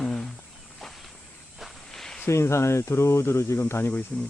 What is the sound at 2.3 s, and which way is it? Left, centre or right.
Speech, left.